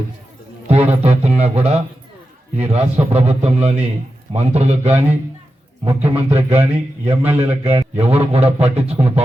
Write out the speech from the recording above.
తీవ్రతవుతున్నా కూడా ఈ రాష్ట్ర ప్రభుత్వంలోని మంత్రులకు కానీ, ముఖ్యమంత్రికి కానీ, ఎమ్మెల్యేలకు కానీ ఎవరు కూడా పట్టించుకున్న.